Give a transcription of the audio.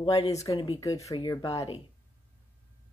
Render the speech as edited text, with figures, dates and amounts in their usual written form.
What is going to be good for your body.